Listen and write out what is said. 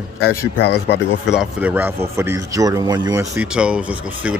At Shoe Palace, about to go fill out for the raffle for these Jordan 1 UNC toes. Let's go see what